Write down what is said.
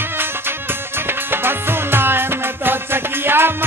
बसो नाय मैं तो चकिया।